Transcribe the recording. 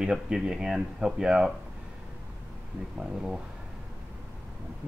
Help give you a hand, help you out. Make my little.